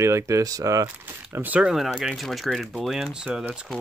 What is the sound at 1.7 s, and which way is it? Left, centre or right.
Speech, centre.